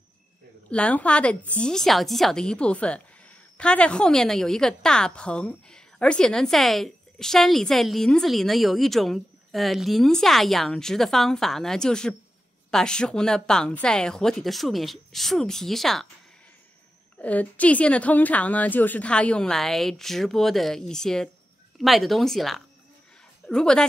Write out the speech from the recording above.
兰花的极小极小的一部分。它在后面呢有一个大棚，而且呢在山里在林子里呢有一种林下养殖的方法呢，就是把石斛呢绑在活体的树皮上。这些呢通常呢就是他用来直播的一些卖的东西了。如果大